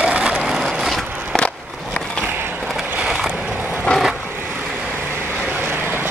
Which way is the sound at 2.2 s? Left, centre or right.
Right.